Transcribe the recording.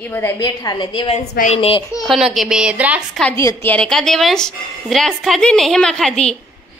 એ બધા બેઠા ને દેવાંશભાઈ ને ખનકે બે દ્રાક્ષ ખાધી અત્યારે. કા દેવાંશ, દ્રાક્ષ ખાધી ને? હેમાં ખાધી?